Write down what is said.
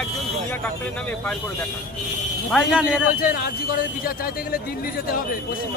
একজন জুনিয়র ডাক্তারের নামে এফআইআর করে দেখান। ভাইজান, বলছেন আরজি করের বিচার চাইতে গেলে দিল্লি যেতে হবে। পশ্চিম।